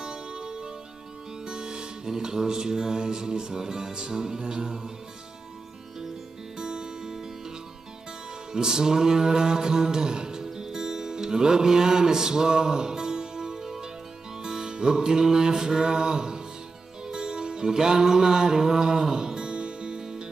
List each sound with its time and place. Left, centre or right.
0.0 s music: centre
6.6 s music: right
8.5 s music: centre